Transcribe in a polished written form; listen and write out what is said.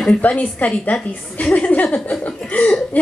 El panis caritatis.